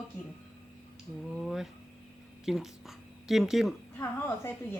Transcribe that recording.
กิน โอ้ย กิน จิ้มจิ้ม ถ้าเฮาเอาใส่ตู้เย็น